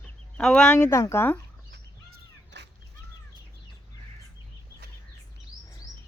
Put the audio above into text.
Awa angi tangka.